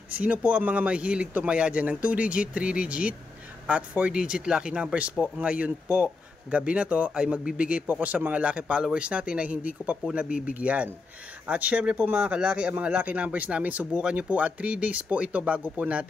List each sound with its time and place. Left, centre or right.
0.1 s speech: right